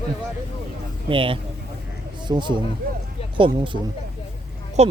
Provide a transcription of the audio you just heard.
แม่สูงสูงๆ โคมสูงสูงๆ โคม